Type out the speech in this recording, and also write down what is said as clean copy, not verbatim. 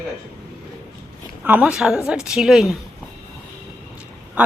আমার সাদা শার্ট ছিলই না।